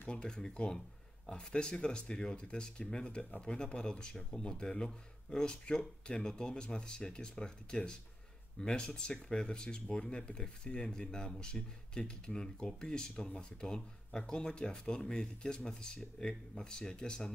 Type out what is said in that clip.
Τεχνικών. Αυτές οι δραστηριότητες κυμαίνονται από ένα παραδοσιακό μοντέλο έως πιο καινοτόμες μαθησιακές πρακτικές. Μέσω της εκπαίδευσης μπορεί να επιτευχθεί η ενδυνάμωση και η κοινωνικοποίηση των μαθητών, ακόμα και αυτών με ειδικές μαθησιακές ανάγκες.